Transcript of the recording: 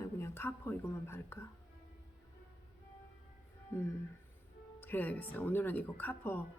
그냥 카퍼 이것만 바를까? 그래야 되겠어요. 오늘은 이거 카퍼.